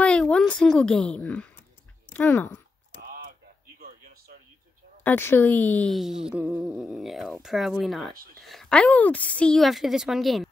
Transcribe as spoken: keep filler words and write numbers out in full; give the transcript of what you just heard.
Play one single game. I don't know. Actually, no, probably not. I will see you after this one game.